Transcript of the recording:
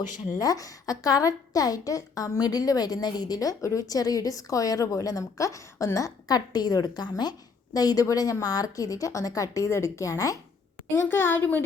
പോർഷനിൽ കറക്റ്റായിട്ട് മിഡിൽ വരുന്ന രീതിയിൽ ഒരു ചെറിയൊരു സ്ക്വയർ പോലെ നമുക്ക് ഒന്ന് കട്ട് ചെയ്ത് കൊടുക്കാമേ. ഇതുപോലെ ഞാൻ മാർക്ക് ചെയ്തിട്ട് ഒന്ന് കട്ട് ചെയ്തെടുക്കുകയാണേ. നിങ്ങൾക്ക് ആ ഒരു മിഡിൽ